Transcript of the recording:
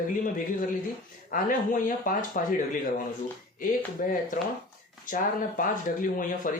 ઢગલી મેં ભેગી કરી લીધી. આને હું અહીંયા પાંચ પાછી ઢગલી કરવાનો છું. 1, 2, 3, 4 ને 5 ઢગલી હું અહીંયા ફરી.